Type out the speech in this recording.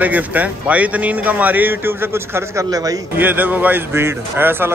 Gift है भाई, इतनी इनकम आ रही है यूट्यूब से, कुछ खर्च कर ले भाई। ये देखो गाइस भीड़, ऐसा।